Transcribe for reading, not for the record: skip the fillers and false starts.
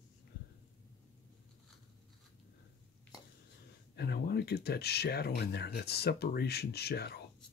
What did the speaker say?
And I want to get that shadow in there, that separation shadow.